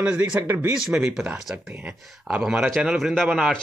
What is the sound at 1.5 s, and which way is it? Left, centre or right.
Speech, right.